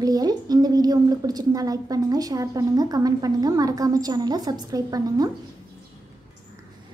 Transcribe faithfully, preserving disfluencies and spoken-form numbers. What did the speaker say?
இந்த வீடியோ உங்களுக்கு பிடிச்சிருந்தா லைக் பண்ணுங்கள், ஷேர் பண்ணுங்கள், கமெண்ட் பண்ணுங்கள். மறக்காமல் சேனலை சப்ஸ்கிரைப் பண்ணுங்கள்.